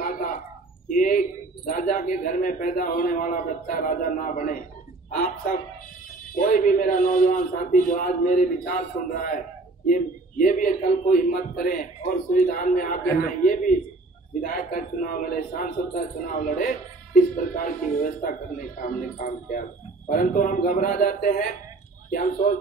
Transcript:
कहा था कि एक राजा के घर में पैदा होने वाला बच्चा राजा ना बने। आप सब, कोई भी मेरा नौजवान साथी जो आज मेरे विचार सुन रहा है, ये भी कल को हिम्मत करें और संविधान में आके आए, ये भी विधायक का चुनाव लड़े, सांसद का चुनाव लड़े, इस प्रकार की व्यवस्था करने का हमने काम किया। परंतु हम घबरा जाते हैं कि हम सोच।